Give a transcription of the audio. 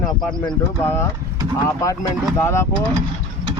Apartment బాగా ఆ apartment దాదాపు.